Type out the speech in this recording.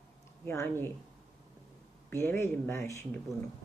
Yani bilemedim ben şimdi bunu.